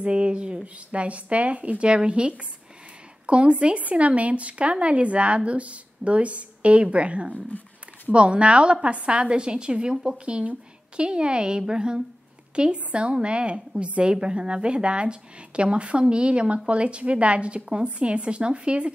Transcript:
Desejos, da Esther e Jerry Hicks, com os ensinamentos canalizados dos Abraham. Bom, na aula passada a gente viu um pouquinho quem é Abraham, quem são, né, os Abraham, na verdade, que é uma família, uma coletividade de consciências não físicas.